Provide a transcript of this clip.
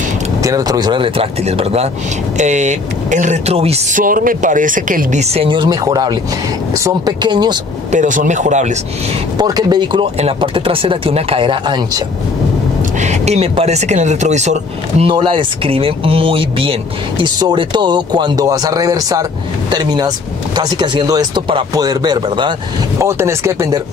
Tiene retrovisores retráctiles, ¿verdad? El retrovisor me parece que el diseño es mejorable. Son pequeños, pero son mejorables, porque el vehículo en la parte trasera tiene una cadera ancha. Y me parece que en el retrovisor no la describe muy bien. Y sobre todo cuando vas a reversar, terminas casi que haciendo esto para poder ver, ¿verdad? O tenés que depender.